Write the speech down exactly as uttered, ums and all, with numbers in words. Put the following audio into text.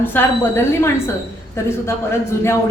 नुसार बदलली माणसं तरीसुद्धा परत जुन्या.